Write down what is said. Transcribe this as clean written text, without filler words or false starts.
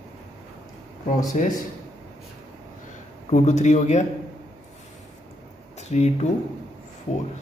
Process 2 to 3 हो गया, 3 to 4।